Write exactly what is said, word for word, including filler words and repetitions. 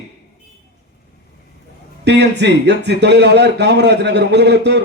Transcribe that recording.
DNC NC தொழிலாளர், காமராஜ் நகர், முதுகுளத்தூர்.